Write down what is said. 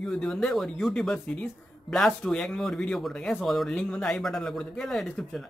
இது வந்து ஒரு YouTuber series blast 2 ஏற்கனவே ஒரு வீடியோ போட்டிருக்கேன். ஸோ அதோட லிங்க் வந்து ஐ பட்டனில் கொடுத்துருக்கேன், இல்லை டிஸ்கிரிப்ஷனில்.